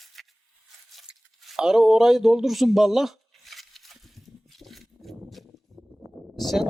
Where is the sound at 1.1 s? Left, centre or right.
Centre.